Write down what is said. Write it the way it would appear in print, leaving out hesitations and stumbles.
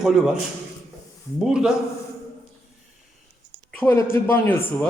Holü var. Burada tuvalet ve banyosu var.